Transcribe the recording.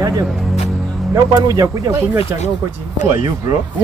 Aje bwana. Leo kwani hujakuja kunywa chang'aa huko chini? Who are you, bro?